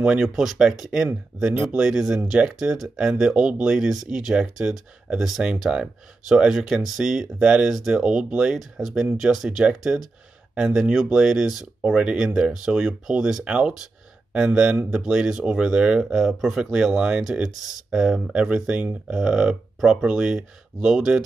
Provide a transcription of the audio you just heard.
When you push back in, the new blade is injected and the old blade is ejected at the same time. So as you can see, that is the old blade has been just ejected and the new blade is already in there. So you pull this out and then the blade is over there, perfectly aligned. It's everything properly loaded.